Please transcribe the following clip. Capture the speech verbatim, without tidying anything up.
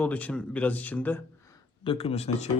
Olduğu için biraz içinde dökülmesine çevir.